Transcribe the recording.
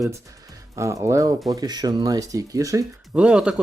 А Лео поки що найстійкіший. В Лео також.